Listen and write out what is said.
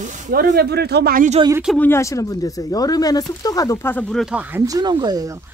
여름에 물을 더 많이 줘 이렇게 문의하시는 분도 있어요. 여름에는 습도가 높아서 물을 더 안 주는 거예요.